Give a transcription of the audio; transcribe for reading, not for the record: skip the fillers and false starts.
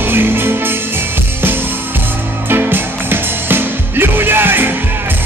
Ljuljaj!